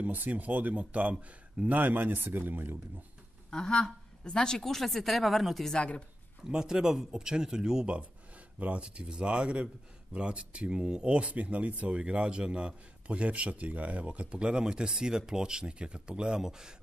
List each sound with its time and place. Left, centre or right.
0.0 s speech: right
1.7 s a man's voice: right
3.4 s speech: centre
4.6 s speech: centre
6.4 s speech: centre
8.5 s speech: right; by 16.7 s centre